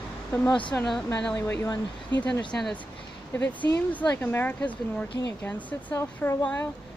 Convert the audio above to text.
But most fundamentally, what you need to understand is if it seems like America's been working against itself for a while,